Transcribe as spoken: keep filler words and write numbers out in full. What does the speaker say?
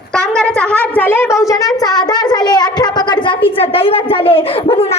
कामगाराचा हात झाले, बहुजनांचा आधार झाले, अठरा पकड जातीचं दैवत झाले. म्हणून.